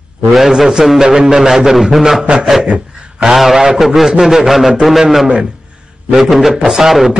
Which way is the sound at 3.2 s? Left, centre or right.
Centre.